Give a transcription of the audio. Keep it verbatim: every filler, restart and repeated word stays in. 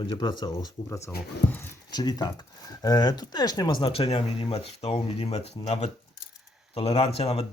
Będzie pracował, współpracował. Czyli tak, e, tu też nie ma znaczenia milimetr w tą, milimetr, nawet tolerancja nawet.